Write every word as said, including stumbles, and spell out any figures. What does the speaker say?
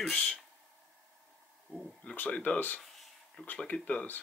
Juice. Ooh, looks like it does. Looks like it does.